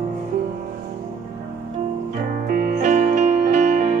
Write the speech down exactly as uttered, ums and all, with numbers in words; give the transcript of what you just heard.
(no speech)